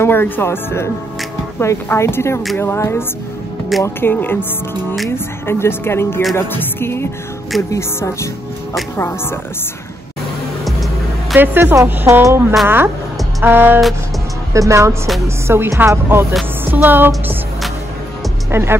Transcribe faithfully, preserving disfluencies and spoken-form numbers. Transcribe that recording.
And we're exhausted. Like, I didn't realize walking in skis and just getting geared up to ski would be such a process. This is a whole map of the mountains. So we have all the slopes and everything.